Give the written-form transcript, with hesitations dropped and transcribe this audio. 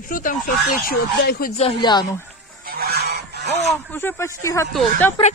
Что там шашлычок? Дай хоть загляну. О, уже почти готов. Да.